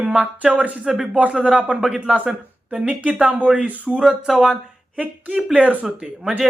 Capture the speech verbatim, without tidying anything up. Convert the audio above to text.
मागच्या वर्षीचं बिग बॉसला जर आपण बघितलं असेल तर निक्की तांबोळी, सूरज चव्हाण हे की प्लेयर्स होते. म्हणजे.